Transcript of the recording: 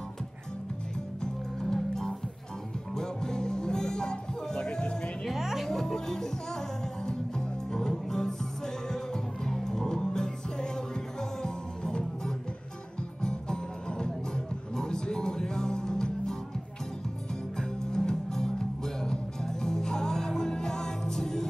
Well, pick me up. Looks like it's just me and you. Yeah. Well, I would like to.